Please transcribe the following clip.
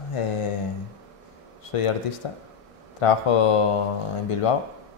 Soy artista, trabajo en Bilbao.